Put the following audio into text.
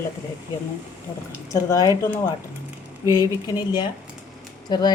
വെള്ളത്തിലേക്ക് ഒന്ന് കൊടുക്കണം. ചെറുതായിട്ടൊന്ന് വാട്ടണം, വേവിക്കണില്ല, ചെറുതായി.